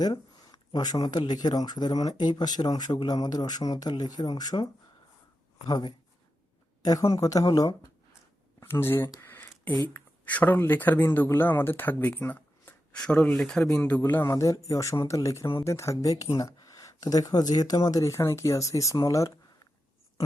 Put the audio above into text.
অসমতার লেখের অংশ, তার মানে এই পাশের অংশগুলো আমাদের অসমতার লেখের অংশ হবে। এখন কথা হলো যে এই সরল রেখার বিন্দুগুলো আমাদের থাকবে কিনা, সরল রেখার বিন্দুগুলো আমাদের এই অসমতার লেখের মধ্যে থাকবে কিনা। তো দেখো, যেহেতু আমাদের এখানে কি আছে, স্মলার।